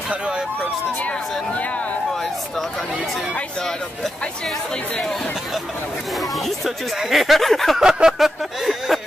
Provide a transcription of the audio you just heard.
How do I approach this person? Yeah. Who I stalk on YouTube? No, I don't. I seriously do. You just touch his hair. Hey,